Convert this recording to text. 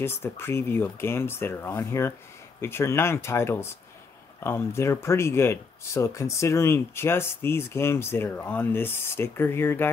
Just the preview of games that are on here, which are 9 titles that are pretty good. So considering just these games that are on this sticker here, guys.